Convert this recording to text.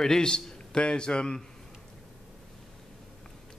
It is. There's.